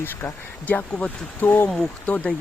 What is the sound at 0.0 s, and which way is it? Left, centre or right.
Speech, left.